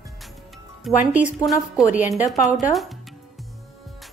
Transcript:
1 teaspoon of coriander powder.